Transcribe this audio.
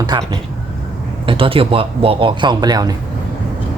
ทับเนี่ย ไอ้ตัวที่บอกออกช่องไปแล้วเนี่ย